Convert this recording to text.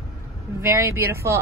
Very beautiful.